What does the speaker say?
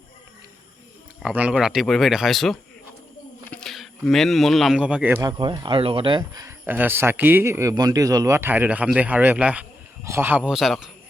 আপোনালোকৰ ৰাতি পৰিৱেশ দেখাইছোঁ। মেইন মূল নামঘৰ ভাগ এইভাগ হয় আৰু লগতে চাকি বন্তি জ্বলোৱা ঠাইটো দেখাম দেই। আৰু এইফালে শহাপহু চাই লওক।